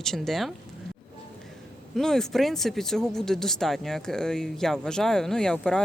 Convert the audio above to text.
H&M. Ну і в принципі цього буде достатньо, як я вважаю. Ну, я опираю.